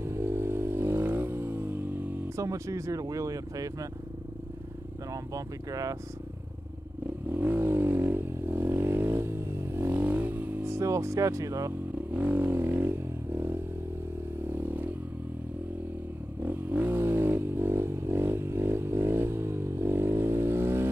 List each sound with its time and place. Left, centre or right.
0.0 s vehicle: right
2.3 s speech: right
5.1 s speech: right
7.2 s vehicle: right
10.0 s vehicle: right
10.6 s speech: right
12.1 s a sound: right
14.5 s vehicle: right
16.4 s vehicle: right